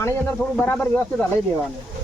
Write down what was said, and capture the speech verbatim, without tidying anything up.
પાણી અંદર થોડું બરાબર વ્યવસ્થિત હલાવી દેવાનું.